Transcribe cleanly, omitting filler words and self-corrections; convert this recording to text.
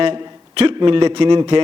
Türk milletinin.